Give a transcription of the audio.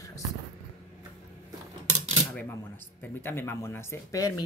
Así. A ver, mamonas. Permítame, mamonas, ¿eh? Permítame.